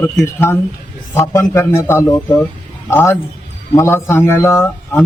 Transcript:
प्रतिष्ठान स्थापन करण्यात आलं होतं. आज मला सांगायला.